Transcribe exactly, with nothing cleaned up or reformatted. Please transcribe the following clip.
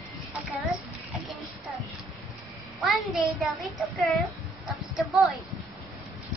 Okay, let's again start. One day, the little girl loves the boy.